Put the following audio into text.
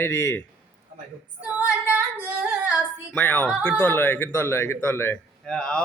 ให้ดี ส่วนนางเงือกสิ ไม่เอาขึ้นต้นเลยขึ้นต้นเลยขึ้นต้นเลย เออเอา